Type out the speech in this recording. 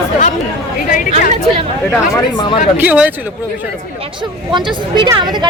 এই গাড়িটা কি আমরা ছিলাম। এটা আমারই মামার গাড়ি। কি হয়েছিল পুরো বিষয়টা? 150 স্পিডে আমাদের গাড়ি।